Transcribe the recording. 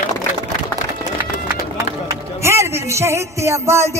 Hər bir şəhid deyən valideyn.